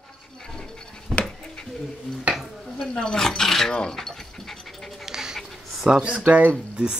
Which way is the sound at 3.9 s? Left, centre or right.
Centre.